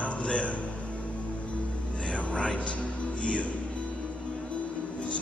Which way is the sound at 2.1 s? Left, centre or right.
Left.